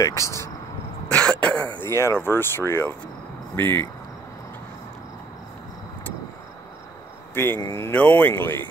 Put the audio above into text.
6th, the anniversary of me being knowingly